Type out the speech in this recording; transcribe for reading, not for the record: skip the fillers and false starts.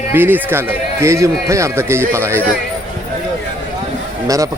Beans కాయలు KG 30, అర్ధ KG 15. మిరప.